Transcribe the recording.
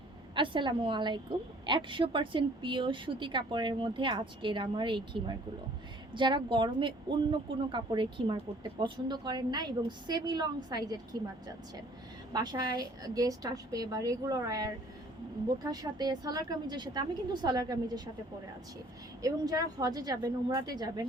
আসসালামু আলাইকুম। 100% পিওর সুতি কাপড়ের মধ্যে আজকের আমার এই খিমারগুলো। যারা গরমে অন্য কোনো কাপড়ের খিমার পরতে পছন্দ করেন না এবং সেমি লং সাইজের খিমার চাচ্ছেন, বাসায় গেস্ট আসবে বা রেগুলার আয়ার বোরখার সাথে, সালোয়ার কামিজের সাথে, আমি কিন্তু সালোয়ার কামিজের সাথে পরে আছি। এবং যারা হজে যাবেন, উমরাতে যাবেন,